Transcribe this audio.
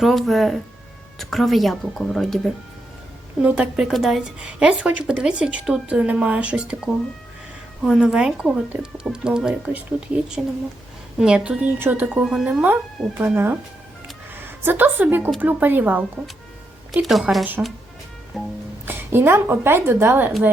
Цукрове яблуко, вроде бы. Ну, так прикладається. Я ось хочу подивитися, чи тут немає щось такого новенького, типу, обнова якась тут є чи нема. Ні, тут нічого такого нема. Опана. Зато собі куплю полівалку. І то хорошо. І нам опять додали.